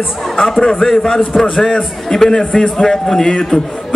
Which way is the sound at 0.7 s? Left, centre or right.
Left.